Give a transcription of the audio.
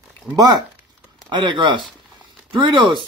But I digress. Doritos.